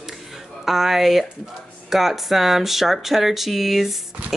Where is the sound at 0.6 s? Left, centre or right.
Centre.